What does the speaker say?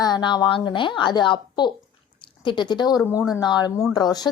நான் வாங்கினேன். அது அப்போது கிட்டத்தட்ட ஒரு 3-4 3.5 வருஷம்.